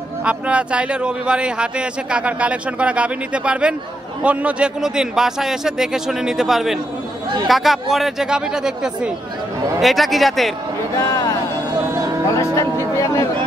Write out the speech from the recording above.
আপনারা চাইলে রবিবার এই হাটে এসে কাকার কালেকশন করা গাভী নিতে পারবেন, অন্য যে কোনো দিন বাসায় এসে দেখে শুনে নিতে পারবেন। কাকা, পরের যে গাভীটা দেখতেছি এটা কি জাতের? এটা হলস্টাইন ফ্রিজিয়ানের।